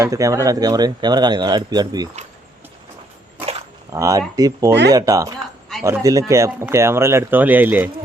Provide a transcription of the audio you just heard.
Camera കാണിച്ച്, camera കാണിക്കാം. അടുപ്പി അടുപ്പി. അടിപൊളിയാട്ടാ. Original ക്യാമറയിൽ എടുത്ത പോലെയായില്ലേ?